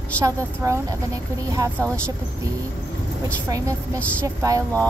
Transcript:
Shall the throne of iniquity have fellowship with thee, which frameth mischief by a law,